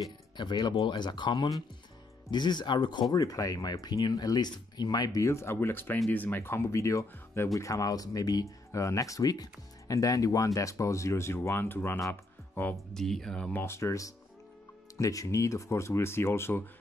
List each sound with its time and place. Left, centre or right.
0.4 s speech: left
12.1 s music: left
12.9 s speech: centre
13.5 s speech: left